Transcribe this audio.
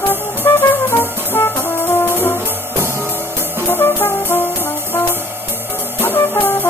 (no speech)